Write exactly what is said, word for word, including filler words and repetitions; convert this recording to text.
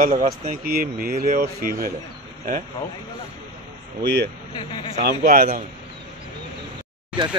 लगा सकते हैं कि ये मेल है और फीमेल है, हैं? वही है, शाम को आया था मैं। कैसे?